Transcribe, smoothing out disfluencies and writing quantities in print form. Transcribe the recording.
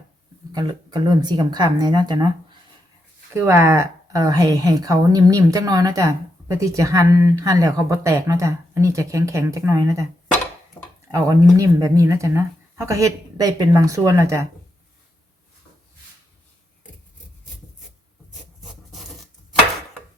ก็เริ่มสีคล้ำๆแหน่เนาะจ้ะเนาะ คือว่าให้เขานิ่มๆจักหน่อยเนาะจ้ะ เพื่อที่จะหั่นแล้วเขาบ่แตกเนาะจ้ะ อันนี้จะแข็งๆจักหน่อยเนาะจ้ะ เอาอันนิ่มๆแบบนี้เนาะจ้ะเนาะ เฮาก็เฮ็ดได้เป็นบางส่วนแล้วจ้ะ